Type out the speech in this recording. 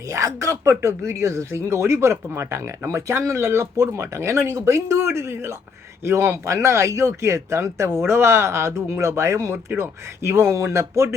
ஏகப்பட்ட வீடியோஸ் இங்கே ஒளிபரப்ப மாட்டாங்க, நம்ம சேனல்லெல்லாம் போட மாட்டாங்க. ஏன்னா நீங்கள் பயந்து விடுவீங்களாம். இவன் பண்ண அயோக்கிய தனத்தை விடவா அது உங்களை பயம் முட்டிடும். இவன் உன்னை போட்டு.